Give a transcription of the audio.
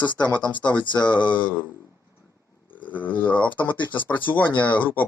Система там ставиться автоматичне спрацювання, група.